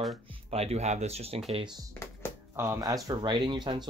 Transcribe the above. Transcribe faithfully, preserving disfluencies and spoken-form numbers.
But I do have this just in case. Um, as for writing utensils,